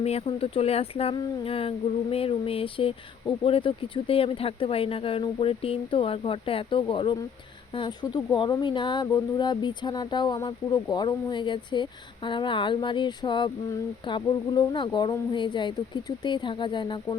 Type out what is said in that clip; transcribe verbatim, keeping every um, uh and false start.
আমি এখন তো চলে আসলাম রুমে। রুমে এসে উপরে তো কিছুতেই আমি থাকতে পারি না, কারণ উপরে টিন তো, আর ঘরটা এত গরম। শুধু গরমই না বন্ধুরা, বিছানাটাও আমার পুরো গরম হয়ে গেছে, আর আমার আলমারির সব কাপড়গুলোও না গরম হয়ে যায়, তো কিছুতেই থাকা যায় না। কোনো।